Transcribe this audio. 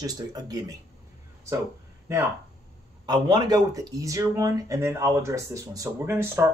Just a gimme. So now I want to go with the easier one, and then I'll address this one. So we're going to start